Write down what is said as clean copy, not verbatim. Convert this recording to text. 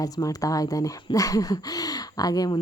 ಮಾಡ್ತಾ ಇದ್ದಾನೆ. ಹಾಗೆ.